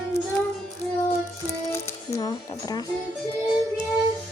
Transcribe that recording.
Będą kroczyć. No, dobra. Czy ty wiesz?